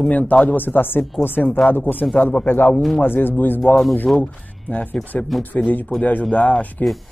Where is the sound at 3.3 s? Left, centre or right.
Left.